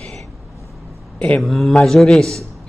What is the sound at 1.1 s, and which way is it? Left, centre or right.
Speech, left.